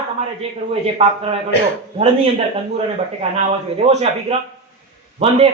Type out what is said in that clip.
તમારે જે કરવું હોય, જે પાપ કરવા એ કરજો, ઘરની અંદર કંદમૂળ અને બટેકા ના આવવા જોઈએ. દેવો છે અભિગ્રહ. વંદે.